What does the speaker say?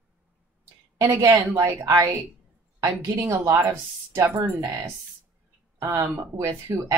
And again, like I'm getting a lot of stubbornness with whoever.